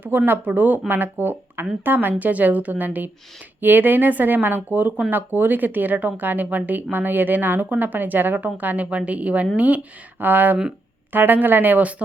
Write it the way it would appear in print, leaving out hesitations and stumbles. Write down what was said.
చెప్పుకున్నప్పుడు మనకు అంతా మంచిగా జరుగుతుందండి. ఏదైనా సరే మనం కోరుకున్న కోరిక తీరటం కానివ్వండి, మనం ఏదైనా అనుకున్న పని జరగటం కానివ్వండి, ఇవన్నీ తడంగులు అనేవి వస్తూ.